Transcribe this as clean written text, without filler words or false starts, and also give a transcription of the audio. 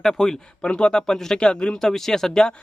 होईल. परंतु आता 25% अग्रिमचा विषय सध्या.